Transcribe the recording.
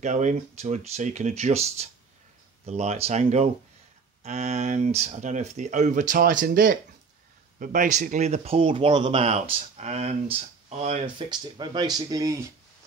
Going to so you can adjust the lights angle, and I don't know if they over tightened it, but basically they pulled one of them out, and I have fixed it by basically